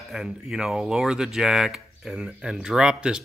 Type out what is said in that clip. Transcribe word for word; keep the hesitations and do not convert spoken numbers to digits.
And, you know, lower the jack and, and drop this.